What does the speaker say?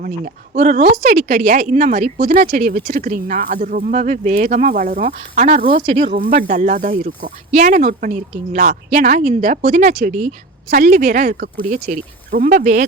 கவனிங்க. ஒரு ரோஸ் செடிக்கடியை இந்த மாதிரி புதினா செடியை வச்சிருக்கிறீங்கன்னா அது ரொம்பவே வேகமாக வளரும். ஆனால் ரோஸ் செடி ரொம்ப டல்லாக தான் இருக்கும். ஏன்னு நோட் பண்ணியிருக்கீங்களா? ஏன்னா இந்த புதினா செடி சல்லி வேராக இருக்கக்கூடிய செடி, ரொம்ப.